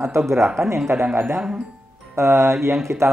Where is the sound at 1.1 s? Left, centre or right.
Right.